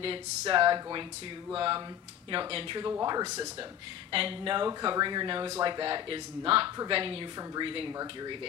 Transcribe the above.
It's going to, enter the water system. And no, covering your nose like that is not preventing you from breathing mercury.